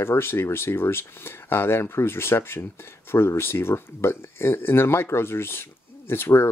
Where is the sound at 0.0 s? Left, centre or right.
Left.